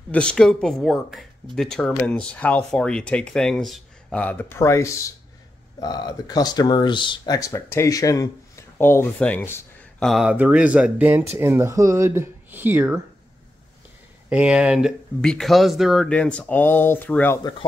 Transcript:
The scope of work determines how far you take things, the price, the customer's expectation, all the things. There is a dent in the hood here, and because there are dents all throughout the car,